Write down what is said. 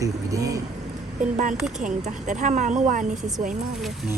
ตื่มอยู่เด้ เป็นบานที่แข็งจ้ะแต่ถ้ามาเมื่อวานนี้สีสวยมากเลย